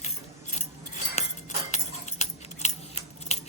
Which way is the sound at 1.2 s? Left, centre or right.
Centre.